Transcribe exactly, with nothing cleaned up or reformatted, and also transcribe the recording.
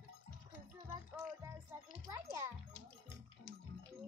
Kuzu bak, orada ıslaklık var ya.